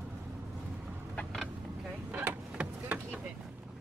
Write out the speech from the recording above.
Okay, it's good, keep it.